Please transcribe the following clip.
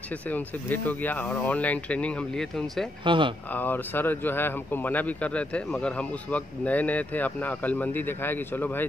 अच्छे से उनसे भेंट हो गया और ऑनलाइन ट्रेनिंग हम लिए थे उनसे। हाँ। और सर जो है हमको मना भी कर रहे थे, मगर हम उस वक्त नए नए थे, अपना अकलमंदी दिखाया कि चलो भाई।